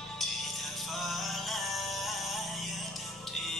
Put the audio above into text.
Ti ta fala jetën.